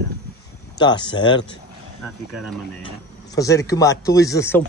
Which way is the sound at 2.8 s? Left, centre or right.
Centre.